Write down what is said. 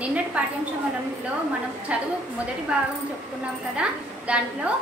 నిన్నటి పాఠ్యాంశంలో మనం చదువు మొదటి భాగం చెప్పుకున్నాం కదా, దాంట్లో.